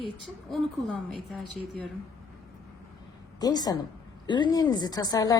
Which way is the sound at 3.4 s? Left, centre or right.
Centre.